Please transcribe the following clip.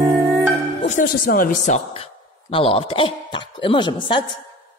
Uf, što si malo visoka. Malo ovde. E, tako. E, možemo sad?